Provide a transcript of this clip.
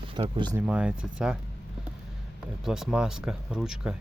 Також знімається ця пластмаска, ручка.